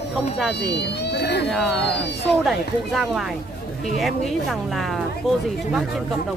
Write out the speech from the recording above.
Không ra gì, xô đẩy cụ ra ngoài. Thì em nghĩ rằng là cô dì chú bác trên cộng đồng.